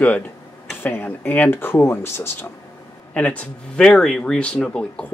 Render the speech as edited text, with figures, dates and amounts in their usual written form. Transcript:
Good fan and cooling system. And it's very reasonably